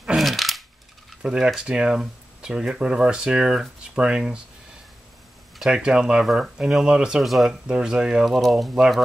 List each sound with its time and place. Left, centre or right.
0.0 s a sound: centre
1.2 s speech: centre
5.6 s speech: centre
8.3 s speech: centre